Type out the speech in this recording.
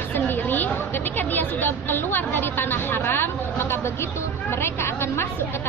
Sendiri, ketika dia sudah keluar dari tanah haram, maka begitu mereka akan masuk ke